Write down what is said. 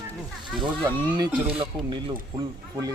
ఈరోజు అన్ని చెరువులకు నీళ్లు ఫుల్.